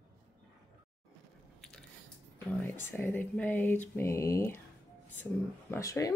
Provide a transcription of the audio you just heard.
Right, so they've made me some mushrooms.